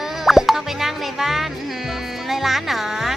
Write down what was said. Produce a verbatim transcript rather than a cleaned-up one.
อ เข้าไปนั่งในบ้านอืมในร้านเหรอ